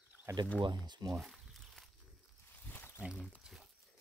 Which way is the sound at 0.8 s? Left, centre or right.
Right.